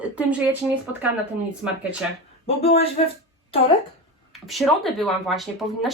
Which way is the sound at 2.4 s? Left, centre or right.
Centre.